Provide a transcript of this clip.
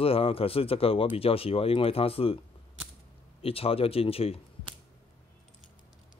是很好，可是这个我比较喜欢，因为它是一插就进去。